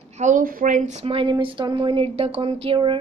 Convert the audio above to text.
Hello friends, my name is Tonmoy the Conqueror.